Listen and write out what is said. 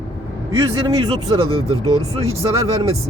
120-130 aralığıdır doğrusu. Hiç zarar vermezsiniz.